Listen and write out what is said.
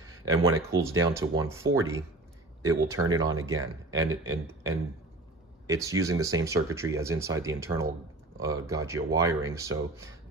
And when it cools down to 140, it will turn it on again. And it's using the same circuitry as inside the internal Gaggia wiring. So